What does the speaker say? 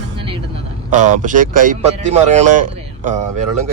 ആ, പക്ഷെ കൈപ്പത്തി മറയണ, ആ വിരലും.